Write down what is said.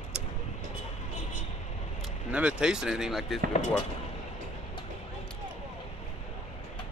Never tasted anything like this before.